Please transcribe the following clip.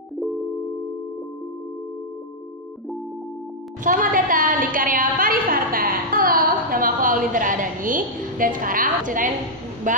Selamat datang di Karya Parivarta. Halo, nama aku Aulindra Adani dan sekarang ceritain.